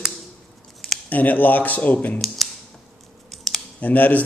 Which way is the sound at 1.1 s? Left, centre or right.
Left.